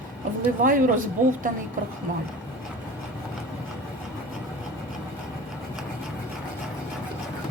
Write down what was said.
Вливаю розбовтаний крохмаль.